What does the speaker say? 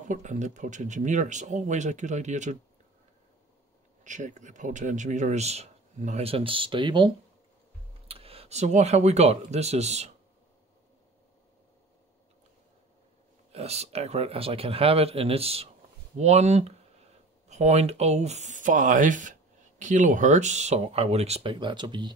And the potentiometer is always a good idea to check the potentiometer is nice and stable. So what have we got? This is as accurate as I can have it, and it's 1.05 kilohertz, so I would expect that to be